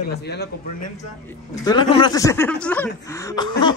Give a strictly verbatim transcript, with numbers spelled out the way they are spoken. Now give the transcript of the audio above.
La silla la compré en EMSA. ¿Tú la compraste en EMSA? Sí.